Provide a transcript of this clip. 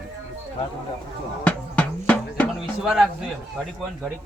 પણ વિશ્વાસ રાખજો એમ ઘડીક હોય ને ઘડીક.